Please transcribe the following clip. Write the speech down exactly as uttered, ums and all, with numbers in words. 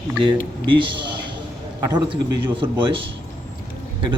যে বিশ আঠারো থেকে বিশ বছর বয়স একটা।